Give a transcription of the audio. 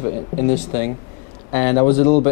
In this thing, and I was a little bit